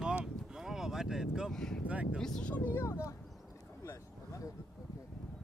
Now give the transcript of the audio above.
Komm, machen wir mal weiter jetzt. Komm, zeig doch. Bist du schon hier, oder? Ich komm gleich. Okay.